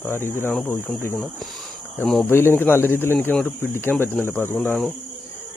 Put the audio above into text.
അപ്പോൾ ആ രീതിയിലാണ് പോയിക്കൊണ്ടിരിക്കുന്നത്. മൊബൈൽ എനിക്ക് നല്ല രീതിയിൽ എനിക്ക് അങ്ങോട്ട് പിടിക്കാൻ പറ്റുന്നില്ല. അപ്പോൾ അതുകൊണ്ടാണ്.